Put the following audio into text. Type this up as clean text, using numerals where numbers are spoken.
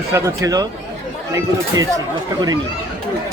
সুস্বাদু ছিল, অনেকগুলো খেয়েছি, নষ্ট করিনি।